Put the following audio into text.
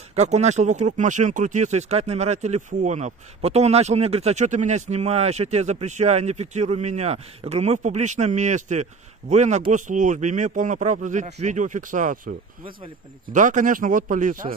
Как он начал вокруг машин крутиться, искать номера телефонов. Потом он начал мне говорить: а что ты меня снимаешь, я тебе запрещаю, не фиксируй меня. Я говорю, мы в публичном месте, вы на госслужбе, имею полное право производить видеофиксацию. Вызвали полицию? Да, конечно, вот полиция.